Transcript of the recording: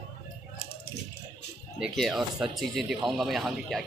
देखिए, और सब चीज़ें दिखाऊंगा मैं यहाँ की क्या।